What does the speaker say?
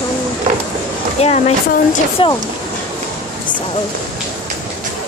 Yeah, my phone to film. So.